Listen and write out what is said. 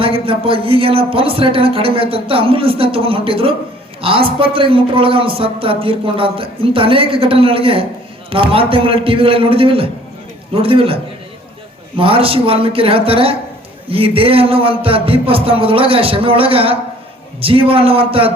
ಚೆನ್ನಾಗಿದ್ನಪ್ಪ, ಈಗೇನೋ pulse rate ಏನೋ ಕಡಿಮೆ ಆಯ್ತಂತ ಆಂಬುಲೆನ್ಸ್ನ ತೊಗೊಂಡು ಹೊಂಟಿದ್ರು. ಆಸ್ಪತ್ರೆಗೆ ಮುಟ್ರೊಳಗೆ ಅವನು ಸತ್ತ, ತೀರ್ಕೊಂಡ ಅಂತ. ಇಂಥ ಅನೇಕ ಘಟನೆಗಳಿಗೆ ನಾವು ಮಾಧ್ಯಮಗಳಲ್ಲಿ, ಟಿವಿಗಳಲ್ಲಿ ನೋಡಿದೀವಿಲ್ಲ. ಮಹರ್ಷಿ ವಾಲ್ಮೀಕಿರು ಹೇಳ್ತಾರೆ, ಈ ದೇಹ ಅನ್ನುವಂಥ ದೀಪಸ್ತಂಭದೊಳಗೆ, ಶಮೆ ಒಳಗೆ ಜೀವ ಅನ್ನುವಂಥ.